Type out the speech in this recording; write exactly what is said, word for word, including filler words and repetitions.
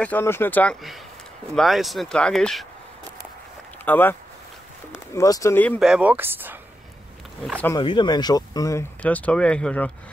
Möchte auch noch schnell sagen, war jetzt nicht tragisch, aber was da nebenbei wächst, jetzt haben wir wieder meinen Schatten, das habe ich euch ja schon.